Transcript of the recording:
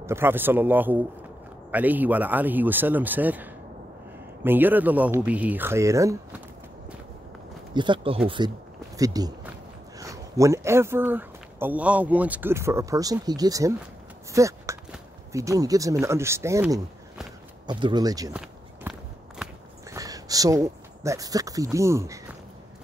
The Prophet sallallahu alayhi wa alihi wasallam said, "Man yuridallahu bihi khayran yufaqqahu fi din." Whenever Allah wants good for a person, He gives him fiqh fi din. He gives him an understanding of the religion. So that fiqh fi din